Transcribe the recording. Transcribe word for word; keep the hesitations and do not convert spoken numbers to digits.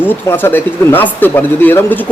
দুধ পাঁচা দেখে যদি নাচতে পারে, যদি এরকম কিছু।